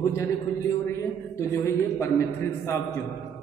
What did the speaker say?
बहुत ज़्यादा खुजली हो रही है तो जो है ये परमेथ्रिन साफ जो है।